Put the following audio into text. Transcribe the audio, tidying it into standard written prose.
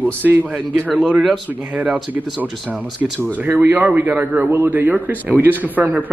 We'll see. Go ahead and get her loaded up so we can head out to get this ultrasound. Let's get to it. So here we are. We got our girl Willow Deyorkis, and we just confirmed her